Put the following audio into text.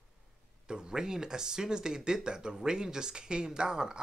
The rain, as soon as they did that, the rain just came down.